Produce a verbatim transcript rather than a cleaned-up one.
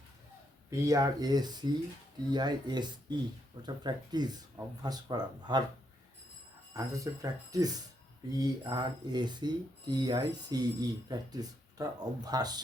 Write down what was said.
P R A C T I S E, ওটা practice, অভ্যাস করা, ভার্ব। আর হচ্ছে practice, P R A C T I C E, practice, ওটা অভ্যাস।